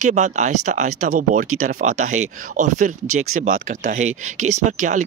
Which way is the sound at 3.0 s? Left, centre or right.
Right.